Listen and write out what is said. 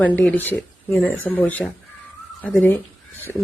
വണ്ടി ഇടിച്ച് ഇങ്ങനെ സംഭവിച്ചാൽ അതിനെ.